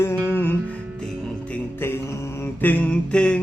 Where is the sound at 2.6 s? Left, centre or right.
Left.